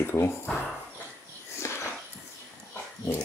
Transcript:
Cool. Little